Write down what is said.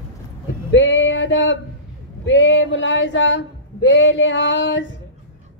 बेअदब, बेमुलाहिज़ा, बेलिहाज।